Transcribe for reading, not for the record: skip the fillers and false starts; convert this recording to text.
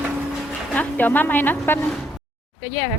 นะเดี๋ยวมาใหม่นะแป๊บนึง ก็แย่ค่ะ